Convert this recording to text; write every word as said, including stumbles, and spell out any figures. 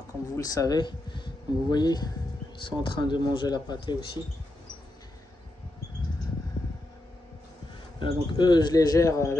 Comme vous le savez, vous voyez, ils sont en train de manger la pâtée aussi. Voilà, donc eux, je les gère.